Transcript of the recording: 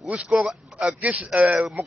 उसको किस।